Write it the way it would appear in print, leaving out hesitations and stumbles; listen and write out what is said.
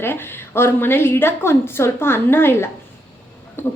ಅವ್ರ ಮನೇಲಿ ಇಡಕ್ಕೆ ಒಂದು ಸ್ವಲ್ಪ ಅನ್ನ ಇಲ್ಲ.